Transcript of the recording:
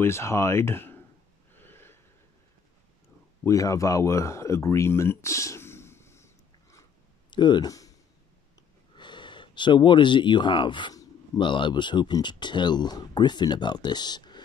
Is Hyde. We have our agreements. Good. So what is it you have? Well, I was hoping to tell Gryffyn about this.